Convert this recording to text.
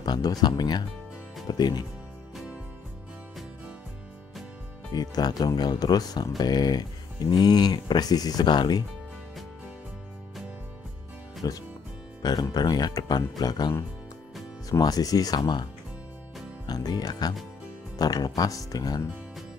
Bantu sampingnya seperti ini. Kita congkel terus sampai ini presisi sekali. Terus bareng-bareng ya, depan belakang semua sisi sama. Nanti akan terlepas dengan.